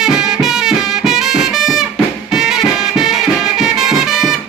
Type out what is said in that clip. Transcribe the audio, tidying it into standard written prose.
(no speech)